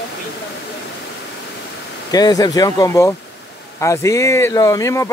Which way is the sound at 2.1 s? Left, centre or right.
Centre.